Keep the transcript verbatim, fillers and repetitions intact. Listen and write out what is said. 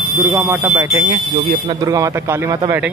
दुर्गा माता बैठेंगे, जो भी अपना दुर्गा माता काली माता बैठेंगे।